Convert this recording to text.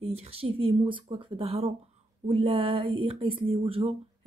يخشي فيه موس كواك في ظهره ولا يقيس ليه وجهه.